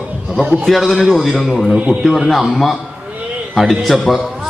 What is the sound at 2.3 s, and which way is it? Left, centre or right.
A man's voice, centre.